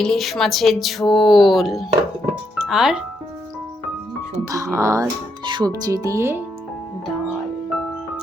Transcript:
ইলিশ মাছের ঝোল আর ভাত, সবজি দিয়ে ডাল।